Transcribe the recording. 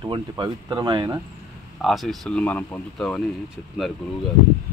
అటువంటి పవిత్రమైన ఆశీస్సులను మనం పొందుతామని చెప్తున్నారు గురువు గారు.